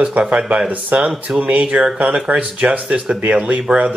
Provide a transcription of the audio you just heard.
Is clarified by the Sun, two major arcana cards. Justice could be a Libra.